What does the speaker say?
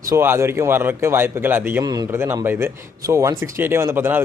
So அது வரைக்கும் வர்றதுக்கு வாய்ப்புகள் அதிகம்ன்றது நம்ம இது. ஸோ 168 வந்து பார்த்தீங்கன்னா.